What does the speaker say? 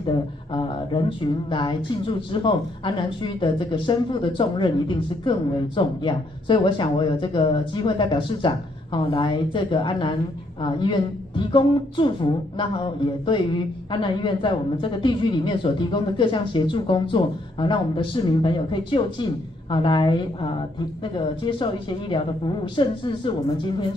的人群来进驻之后，安南区的这个身负的重任一定是更为重要。所以我想我有这个机会代表市长，来这个安南医院提供祝福，然后也对于安南医院在我们这个地区里面所提供的各项协助工作，让我们的市民朋友可以就近来接受一些医疗的服务，甚至是我们今天。